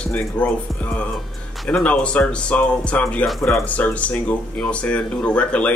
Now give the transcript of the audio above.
And growth. And I know a certain song, times you gotta put out a certain single, you know what I'm saying? Do the record label.